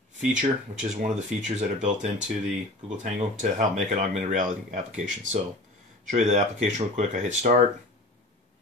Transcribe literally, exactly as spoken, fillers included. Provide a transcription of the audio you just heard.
feature, which is one of the features that are built into the Google Tango to help make an augmented reality application. So show you the application real quick. I hit start.